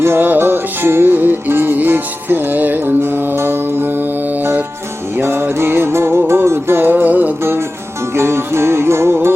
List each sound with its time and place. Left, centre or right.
0.0 s music: right
5.1 s music: right
8.1 s music: right